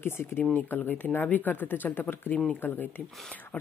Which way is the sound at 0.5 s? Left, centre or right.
Left.